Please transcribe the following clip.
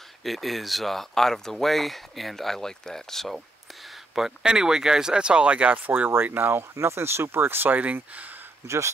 It is out of the way, and I like that. So, but anyway, guys, that's all I got for you right now. Nothing super exciting. Just